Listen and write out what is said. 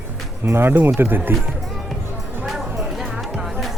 നടുമുറ്റത്തെത്തി.